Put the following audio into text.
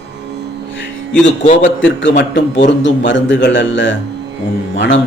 இது கோபத்திற்கு மட்டும் பொருந்தும் மருந்துகள் அல்ல. உன் மனம்.